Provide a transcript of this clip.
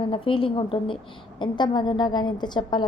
Feeling ఉంటుంది. ఎంతమంది ఉన్నా కానీ ఎంత చెప్పాలి.